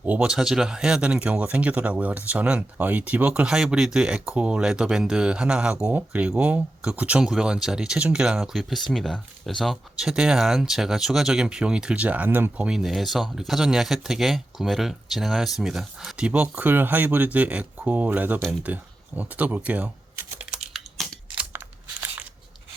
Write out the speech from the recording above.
오버차지를 해야 되는 경우가 생기더라고요. 그래서 저는 이 디버클 하이브리드 에코 leather band 하나 하고 그리고 그 9,900원짜리 체중계를 하나 구입했습니다. 그래서 최대한 제가 추가적인 비용이 들지 않는 범위 내에서 이렇게 사전 예약 혜택에 구매를 진행하였습니다. 디버클 하이브리드 에코 leather band 뜯어볼게요.